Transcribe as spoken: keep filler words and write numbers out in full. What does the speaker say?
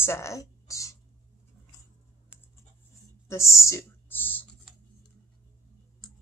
Set the suits.